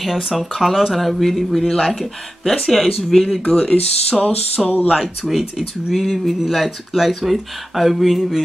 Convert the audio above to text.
Have some colors and I really, really like it. This here is really good. It's so, so lightweight. It's really, really lightweight. I really, really